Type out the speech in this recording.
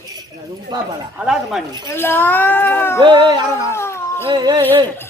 அது உங்க பாப்பாடா. அழாதம்மா நீ. ஏய் ஏய் யாரா? ஏய் ஏய் ஏய்.